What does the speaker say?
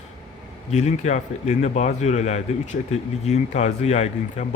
Gelin kıyafetlerinde bazı yörelerde üç etekli giyim tarzı yaygınken.